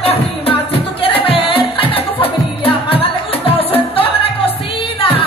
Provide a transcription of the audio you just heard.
Arriba, si tú quieres ver, tráeme a tu familia para darle gustoso en toda la cocina.